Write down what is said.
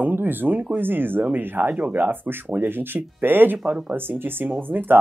Um dos únicos exames radiográficos onde a gente pede para o paciente se movimentar.